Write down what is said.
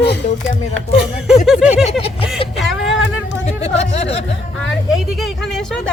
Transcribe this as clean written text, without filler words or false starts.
Camera ক্যামেরাম্যানের প্রচুর কষ্ট। আর এইদিকে এখানে এসো।